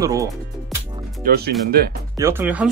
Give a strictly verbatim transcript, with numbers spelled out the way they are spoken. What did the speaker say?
으로 열 수 있는데 얘 같은 경우에 한